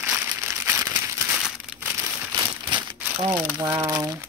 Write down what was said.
Oh, wow.